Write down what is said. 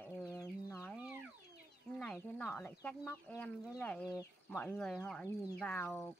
Nói này thế nọ lại trách móc em, với lại mọi người họ nhìn vào.